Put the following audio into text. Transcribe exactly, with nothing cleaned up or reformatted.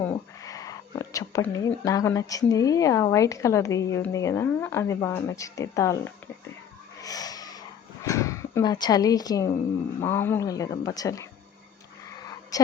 చెప్పండి. నాకు నచ్చింది ఆ వైట్ కలర్ది ఉంది కదా, అది బాగా నచ్చింది. తాళ్ళు అయితే బాగా చలికి మామూలుగా లేదబ్బా చలి.